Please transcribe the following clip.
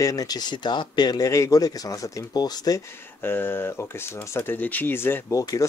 Per necessità, per le regole che sono state imposte o che sono state decise, boh, chi lo